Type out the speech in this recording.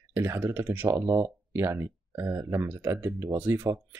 اللي حضرتك إن شاء الله يعني لما تتقدم لوظيفة.